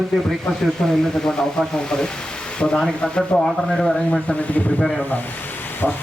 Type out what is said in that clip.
నుంచి బ్రేక్ఫాస్ట్ చేసుకొని వెళ్ళేటటువంటి అవకాశం ఉంటుంది. సో దానికి తగ్గట్టు ఆల్టర్నేటివ్ అరేంజ్మెంట్స్ అన్నిటికీ ప్రిపేర్ అయి ఉండాలి. ఫస్ట్.